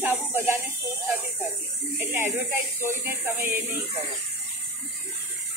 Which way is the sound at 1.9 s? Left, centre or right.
Right.